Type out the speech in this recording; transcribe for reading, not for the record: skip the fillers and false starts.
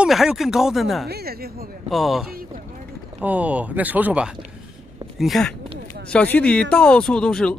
后面还有更高的呢。没在最后边。哦。这一拐弯就。哦，那瞅瞅吧，你看，小区里到处都是。